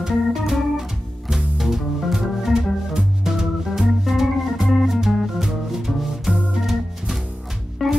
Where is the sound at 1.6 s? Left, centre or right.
Centre.